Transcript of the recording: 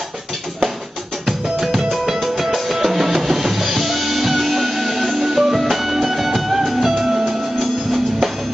(no speech)